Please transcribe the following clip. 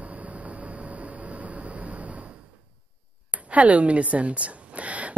Hello, Millicent.